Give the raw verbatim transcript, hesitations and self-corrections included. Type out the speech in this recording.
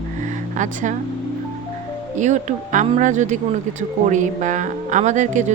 আচ্ছা, ইউটিউব আমরা যদি কোনো কিছু করি বা আমাদেরকে।